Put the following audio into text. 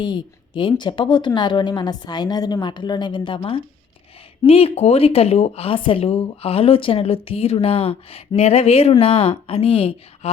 ఏం చెప్పబోతున్నారు అని మన సాయినాథుని మాటల్లోనే విందామా? నీ కోరికలు, ఆశలు, ఆలోచనలు తీరునా, నెరవేరునా అని.